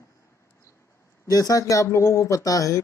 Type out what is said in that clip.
जैसा कि आप लोगों को पता है।